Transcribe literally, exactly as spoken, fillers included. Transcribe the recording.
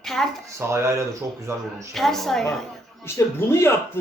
Ters, Sağ ayağıyla da çok güzel vurmuş. Ters ayağıyla. İşte bunu yaptı.